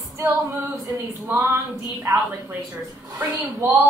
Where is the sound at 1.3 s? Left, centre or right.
Right.